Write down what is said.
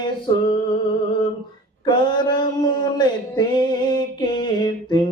యేసు, కరములెత్తి కీర్తి.